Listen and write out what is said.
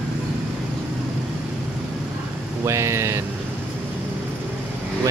When.